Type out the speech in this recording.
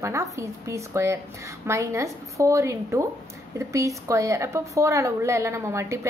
பண்ணால் p square minus 4 into இது B square. அப்போ 4ஆல் உள்ள எல்லாம் நம்ம மல்டிப்ளை.